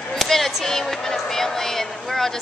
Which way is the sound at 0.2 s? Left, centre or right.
Centre.